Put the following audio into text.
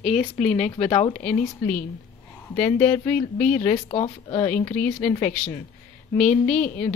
Asplenic, without any spleen, then there will be risk of increased infection, mainly